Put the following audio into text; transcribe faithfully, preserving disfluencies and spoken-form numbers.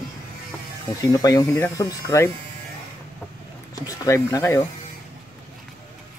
Kung sino pa yung hindi nakasubscribe, subscribe na kayo.